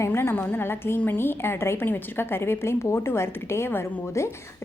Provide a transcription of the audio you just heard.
டைமில் நம்ம வந்து நல்லா க்ளீன் பண்ணி ட்ரை பண்ணி வச்சுருக்க கருவேப்பிலையும் போட்டு வறுத்துக்கிட்டே வரும்போது.